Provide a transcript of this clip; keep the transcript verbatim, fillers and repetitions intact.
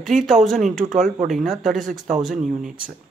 Three thousand into twelve போட்டிங்கன்னா thirty six thousand units.